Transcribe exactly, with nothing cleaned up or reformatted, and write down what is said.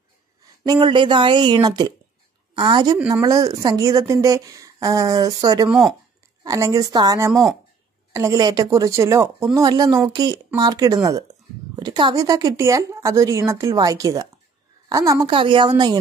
നിങ്ങളുടേതായ ഈണത്തിൽ. ആരും നമ്മൾ സംഗീതത്തിന്റെ സ്വരമോ അല്ലെങ്കിൽ സ്ഥാനമോ അല്ലെങ്കിൽ ഏറ്റക്കുറച്ചിലോ ഒന്നുമല്ല നോക്കി മാർക്കിടുന്നത്. ഒരു കവിത കിട്ടിയാൽ അതൊരു ഈണത്തിൽ വായിക്കുക, അത് നമുക്കറിയാവുന്ന.